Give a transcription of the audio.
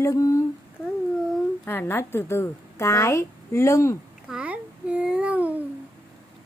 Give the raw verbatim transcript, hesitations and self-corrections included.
Lưng. Cái lưng. À, nói từ từ. Cái lưng. Cái lưng.